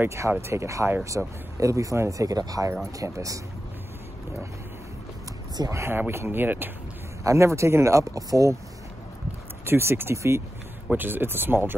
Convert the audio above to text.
How to take it higher, so it'll be fun to take it up higher on campus. You know, see how high we can get it. I've never taken it up a full 260 feet, which is, it's a small drone.